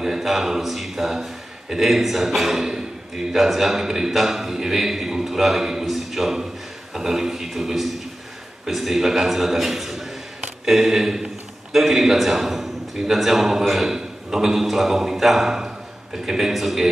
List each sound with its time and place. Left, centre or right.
0.0 s a man's voice: centre